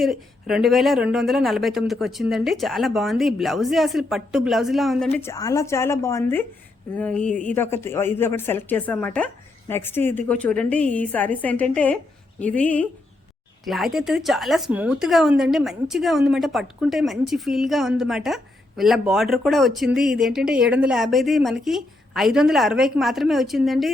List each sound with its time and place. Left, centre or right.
0.0 s speech: centre